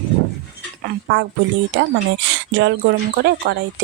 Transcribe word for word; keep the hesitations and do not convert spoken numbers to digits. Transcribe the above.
পাক বলি এটা, মানে জল গরম করে কড়াইতে।